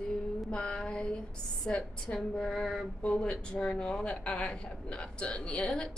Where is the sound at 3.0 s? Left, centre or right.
Left.